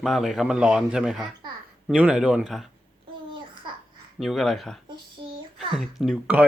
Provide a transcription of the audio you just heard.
มากเลยครับ มันร้อนใช่ไหมคะ ค่ะ นิ้วไหนโดนคะ นี่ค่ะ นิ้วอะไรคะ ชี้ค่ะ นิ้วก้อย